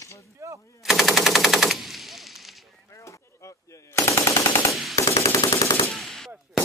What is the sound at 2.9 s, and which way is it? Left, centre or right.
Machine gun, left.